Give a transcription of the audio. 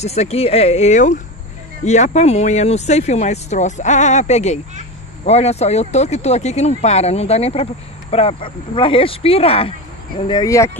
Isso aqui é eu e a pamonha. Não sei filmar esse troço. Ah, peguei. Olha só, eu tô que tô aqui que não para. Não dá nem pra respirar. Entendeu? E aqui.